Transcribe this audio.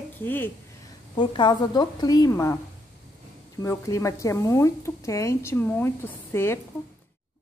Aqui, por causa do clima. O meu clima aqui é muito quente, muito seco.